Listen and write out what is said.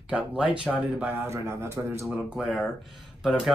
Got light shining in my eyes right now. That's why there's a little glare. But I've got